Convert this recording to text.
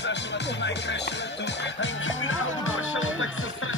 Zažila to najkrajšie leto. Aj keby náhodou pršalo, tak sa.